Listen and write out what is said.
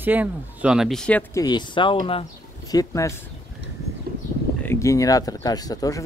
Бассейн, зона беседки, есть сауна, фитнес. Генератор, кажется, тоже.